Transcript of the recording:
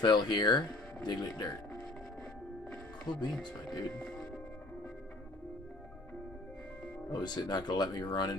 Fill here. Diglett dirt. Cool beans, my dude. Oh, is it not gonna let me run in